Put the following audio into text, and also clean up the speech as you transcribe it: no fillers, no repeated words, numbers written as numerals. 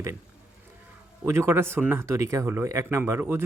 উজু করার সুন্নাহ তরিকা হলো ১ নম্বর, উজু।